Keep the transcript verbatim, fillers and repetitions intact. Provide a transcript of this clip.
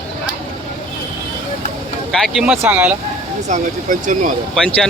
काय किंमत सांगायला? तुम्ही सांगायची पंच्याण्णव हजार. पंच्याण्णव.